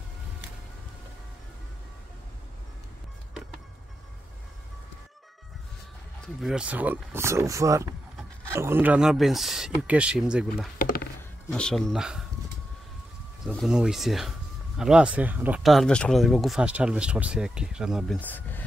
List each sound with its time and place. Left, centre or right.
6.2 s speech: centre
10.8 s a sound: left
11.4 s speech: centre
13.5 s speech: centre